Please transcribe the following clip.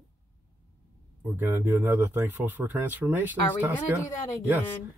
We're going to do another Thankful for Transformations. Are we going to do that again? Yes.